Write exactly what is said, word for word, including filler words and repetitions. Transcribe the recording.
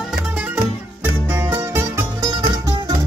(no speech)